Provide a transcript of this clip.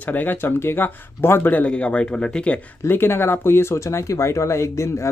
अच्छा रहेगा, चमकेगा, बहुत बढ़िया लगेगा व्हाइट वाला, ठीक है। लेकिन अगर आपको ये सोचना है कि व्हाइट वाला एक दिन